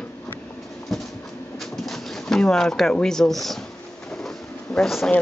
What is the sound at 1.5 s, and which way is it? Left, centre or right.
Pigeon, centre.